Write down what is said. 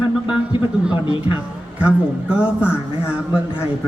ท่านบ้างๆที่มาดูตอนนี้ครับ ครับผมก็ฝากนะครับเมืองไทย